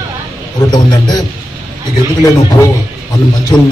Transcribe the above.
కోరుట్ల ఉందంటే నీకు ఎందుకు లేను పో, మనం మంచిగా.